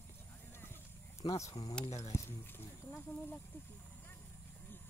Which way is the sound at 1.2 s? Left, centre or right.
Left.